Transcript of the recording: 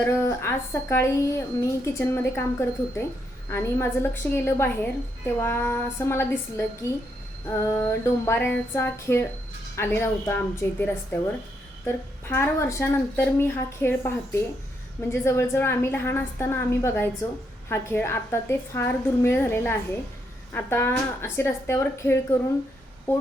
तर आज सकाळी मी किचनमध्ये काम करत होते आणि माझं लक्ष गेलं बाहेर, तेव्हा असं मला दिसलं की डोंबाऱ्याचा खेळ आलेला होता आमच्या इथे रस्त्यावर. तर फार वर्षानंतर मी हा खेळ पाहते, म्हणजे जवळजवळ आम्ही लहान असताना आम्ही बघायचो हा खेळ. आता ते फार दुर्मिळ झालेला आहे. आता असे रस्त्यावर खेळ करून पोट.